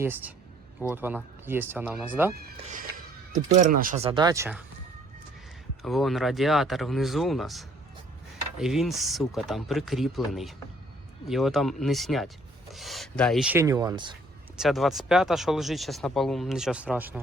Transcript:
Есть. Вот вона. Есть вона у нас, да? Тепер наша задача. Вон радіатор внизу у нас. І він, сука, там прикріплений. Його там не снять. Да, і ще нюанс. Ця 25-та, що лежить зараз на полу, нічого страшного.